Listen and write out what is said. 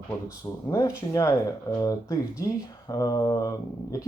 Кодексу не вчиняє тих дій, які